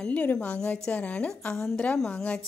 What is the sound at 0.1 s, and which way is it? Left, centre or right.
A woman's voice, left.